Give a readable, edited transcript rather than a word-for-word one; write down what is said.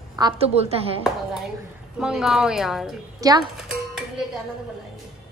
आप तो बोलता है मंगाओ यार। क्या तुम लेके आना तो बनाएंगे।